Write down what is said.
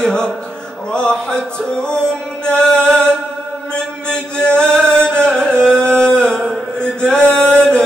راحت أمنا من ايدينا.